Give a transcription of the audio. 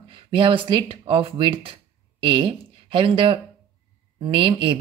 We have a slit of width A having the name AB.